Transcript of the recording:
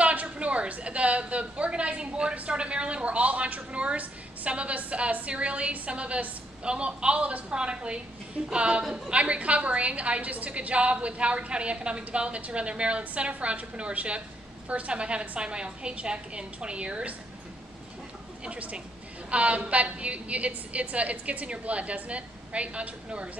Entrepreneurs. The organizing board of Startup Maryland, we're all entrepreneurs. Some of us serially, some of us, almost all of us chronically. I'm recovering. I just took a job with Howard County Economic Development to run their Maryland Center for Entrepreneurship. First time I haven't signed my own paycheck in 20 years. Interesting. But it gets in your blood, doesn't it? Right? Entrepreneurs.